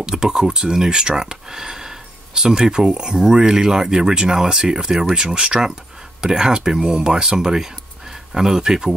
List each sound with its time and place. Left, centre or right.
0.0 s speech: centre